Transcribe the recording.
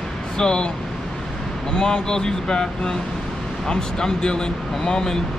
So my mom goes use the bathroom. I'm dealing. My mom and